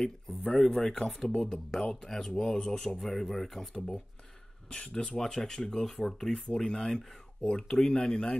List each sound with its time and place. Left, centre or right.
0.5 s speech: centre
4.6 s speech: centre